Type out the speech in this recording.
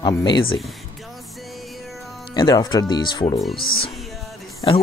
Amazing. And thereafter these photos. And hope.